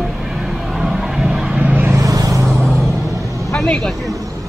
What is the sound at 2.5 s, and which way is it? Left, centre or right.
Music, centre.